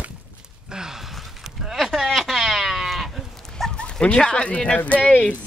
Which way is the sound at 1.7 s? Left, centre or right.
Centre.